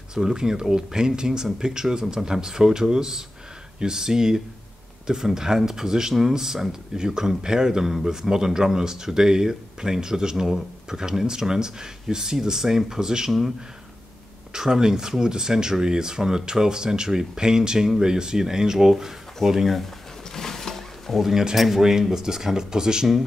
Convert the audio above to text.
So looking at old paintings and pictures and sometimes photos, you see different hand positions, and if you compare them with modern drummers today playing traditional percussion instruments, you see the same position traveling through the centuries, from a 12th century painting where you see an angel holding a tambourine with this kind of position.